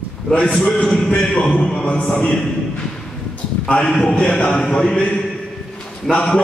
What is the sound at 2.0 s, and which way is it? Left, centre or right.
Music, left.